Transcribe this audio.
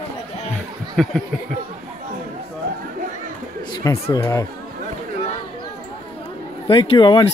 Just want to say hi. Thank you. I want to